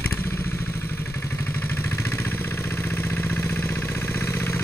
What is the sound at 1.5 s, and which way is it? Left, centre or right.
Vehicle, left.